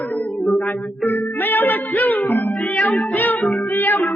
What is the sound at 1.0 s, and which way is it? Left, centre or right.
Music, left.